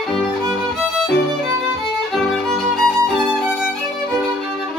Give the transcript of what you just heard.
(no speech)